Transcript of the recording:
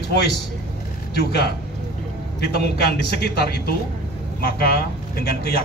Voice juga ditemukan di sekitar itu, maka dengan keyakinan.